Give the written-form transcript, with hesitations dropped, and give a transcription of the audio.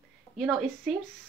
You know, it seems